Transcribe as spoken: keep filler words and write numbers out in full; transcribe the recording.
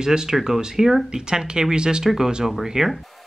Resistor goes here, the ten K resistor goes over here.